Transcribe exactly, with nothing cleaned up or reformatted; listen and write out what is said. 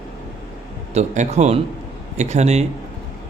তো এখন এখানে।